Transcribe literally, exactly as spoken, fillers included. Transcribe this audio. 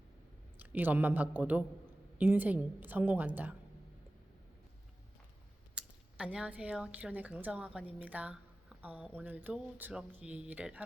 이것만 바꿔도 인생이 성공한다. 안녕하세요. 키론의 긍정학원입니다. 어, 오늘도 줄넘기를 하러